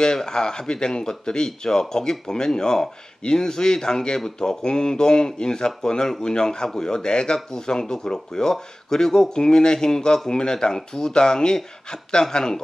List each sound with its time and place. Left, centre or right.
0.0 s speech: left